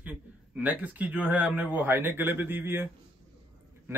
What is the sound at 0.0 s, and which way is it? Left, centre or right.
A man's voice, centre.